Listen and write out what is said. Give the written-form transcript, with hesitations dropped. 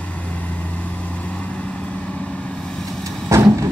(no speech)